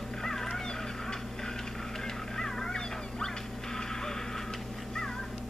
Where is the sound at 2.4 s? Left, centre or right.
Centre.